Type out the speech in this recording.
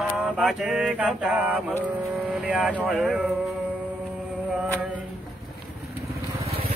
Ba che cam cha mơ lia nhoi.